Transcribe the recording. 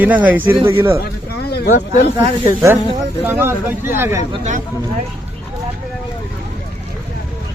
ना 80 रुपये किलो. बस चल.